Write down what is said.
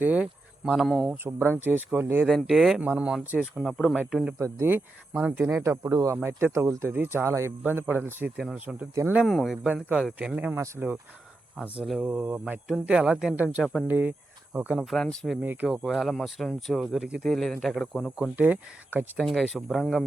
మనము శుభ్రం చేసుకోవాలి. లేదంటే మనం వంట చేసుకున్నప్పుడు మట్టి ఉండిపోద్ది. మనం తినేటప్పుడు ఆ మట్టి తగులుతుంది. చాలా ఇబ్బంది పడాల్సి తినాల్సి ఉంటుంది. తినలేము, ఇబ్బంది కాదు, తినలేము అసలు. అసలు మట్టి ఉంటే ఎలా తింటాం చెప్పండి. ఓకేనా ఫ్రెండ్స్, మీకు ఒకవేళ మష్రూమ్స్ దొరికితే లేదంటే అక్కడ కొనుక్కుంటే ఖచ్చితంగా శుభ్రంగా.